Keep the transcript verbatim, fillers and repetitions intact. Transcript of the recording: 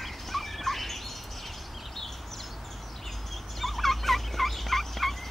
(no speech)